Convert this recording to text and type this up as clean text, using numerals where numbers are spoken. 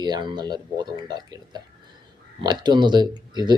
ചെയ്യുകയാണെന്നുള്ളൊരു ബോധം ഉണ്ടാക്കിയെടുക്കുക. മറ്റൊന്നത്, ഇത്.